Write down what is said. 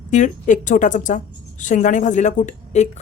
तीळ 1 छोटा चमचा, शेंगदाणे भाजलेला कूट 1.